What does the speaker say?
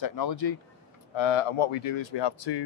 Technology. And what we do is we have two